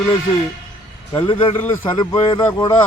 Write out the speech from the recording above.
వదిలేసి తల్లిదండ్రులు చనిపోయినా కూడా.